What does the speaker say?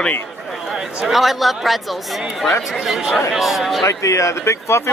To eat? Oh, I love pretzels. Pretzels? Nice. Like the big fluffy